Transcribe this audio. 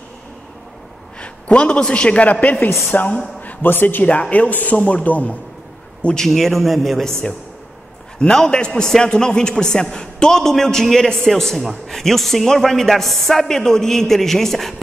Quando você chegar à perfeição, você dirá: eu sou mordomo, o dinheiro não é meu, é seu. Não 10%, não 20%, todo o meu dinheiro é seu, Senhor. E o Senhor vai me dar sabedoria e inteligência.